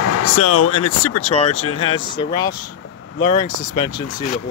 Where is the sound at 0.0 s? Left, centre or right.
Left.